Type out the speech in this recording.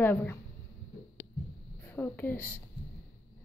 Whatever. Focus.